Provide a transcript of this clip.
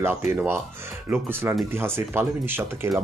වෙලා තියෙනවා. ලෝක කුසලාන ඉතිහාසයේ පළවෙනි ශතකය.